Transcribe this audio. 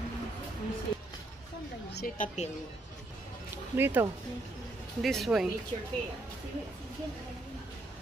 Cetaphil. Dito. This way. Nature care.